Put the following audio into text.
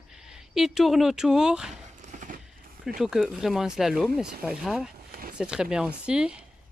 Il tourne autour, plutôt que vraiment un slalom, mais c'est pas grave. C'est très bien aussi.